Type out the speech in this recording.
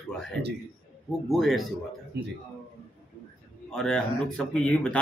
हुआ है जी। वो गो एयर से हुआ था। जी। और हम लोग सबको ये भी बता।